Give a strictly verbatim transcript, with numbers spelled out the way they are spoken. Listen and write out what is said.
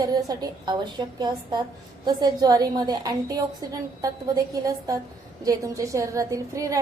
शरीरासाठी आवश्यक असतात. तसेच ज्वारीमध्ये अँटीऑक्सिडंट तत्व देखील असतात, जे तुमच्या शरीरातील फ्री.